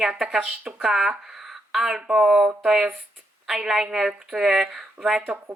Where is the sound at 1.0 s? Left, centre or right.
Centre.